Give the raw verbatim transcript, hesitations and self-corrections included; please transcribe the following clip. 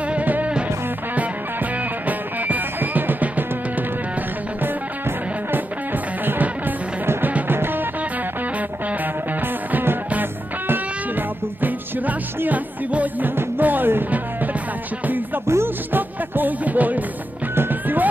Вчера был день вчерашний, а сегодня ноль. Так значит, ты забыл, что такое боль.